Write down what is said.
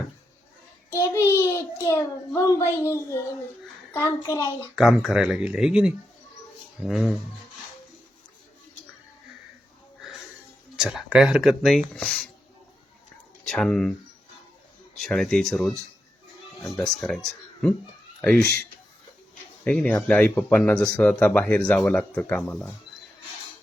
ते बी ते मुंबईला गेले काम करायला. काम करायला गेले आहे की नाही? चला, काय हरकत नाही. छान शाळेत यायचं, रोज अभ्यास करायचा. हं? आयुष, आहे की नाही? आपल्या आई पप्पांना जसं आता बाहेर जावं लागतं कामाला.